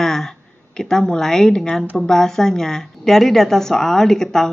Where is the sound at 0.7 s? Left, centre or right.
Centre.